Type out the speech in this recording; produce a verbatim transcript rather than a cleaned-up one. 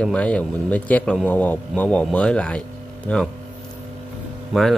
Cái máy rồi mình mới check là mỏ bò, mỏ bò mới lại, đúng không? Máy.